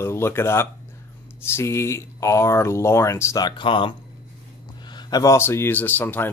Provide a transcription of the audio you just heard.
Look it up, crlawrence.com. I've also used this sometimes